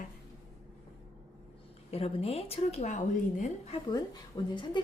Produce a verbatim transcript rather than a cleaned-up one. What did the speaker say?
여러분의 초록이와 어울리는 화분 오늘 선택.